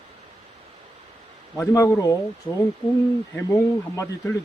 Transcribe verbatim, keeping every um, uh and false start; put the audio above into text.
마지막으로 좋은 꿈 해몽 한마디 들려.